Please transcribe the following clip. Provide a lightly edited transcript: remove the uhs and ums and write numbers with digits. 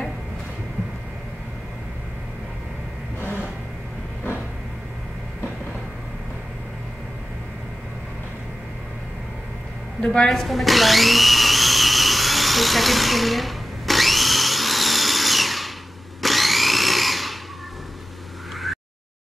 दोबारा इसको मैं चलाऊंगी कुछ सेकंड्स के लिए।